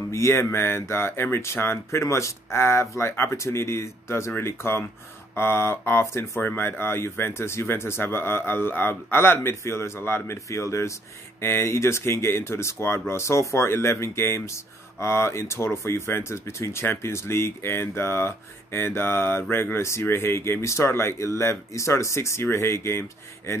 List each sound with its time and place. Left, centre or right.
0.1 s speech: left